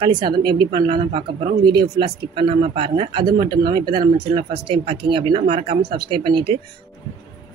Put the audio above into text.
தக்காளி சாதம் எப்படி பண்ணலாம் தான் பார்க்க போகிறோம். வீடியோ ஃபுல்லாக ஸ்கிப் பண்ணாமல் பாருங்கள். அது மட்டும் இல்லாமல் இப்போ தான் நம்ம சேனலை ஃபஸ்ட் டைம் பார்க்கிங்க அப்படின்னா மறக்காமல் சப்ஸ்கிரைப் பண்ணிவிட்டு.